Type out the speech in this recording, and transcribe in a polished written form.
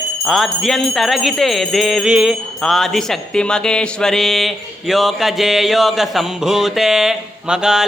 ஆத்யந்தரகிதே தேவி ஆதிசக்தி மகேஸ்வரி யோகஜே யோக சம்பூதே. மகா.